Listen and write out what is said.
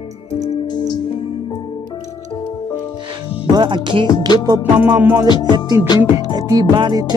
But I can't give up on my mother effing dream. Everybody.